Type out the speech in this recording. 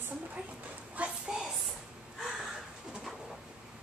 Slumber party? What's this?